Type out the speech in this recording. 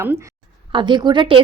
అవి కూడా.